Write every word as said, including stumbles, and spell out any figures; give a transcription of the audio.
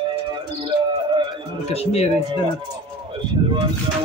الكشميري.